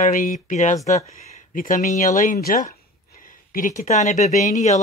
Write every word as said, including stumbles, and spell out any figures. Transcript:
Ve yiyip biraz da vitamin yalayınca bir iki tane bebeğini yala.